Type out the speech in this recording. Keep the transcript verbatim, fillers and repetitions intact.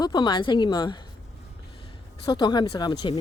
거품만 안 생기면 소통하면서 가면 재밌.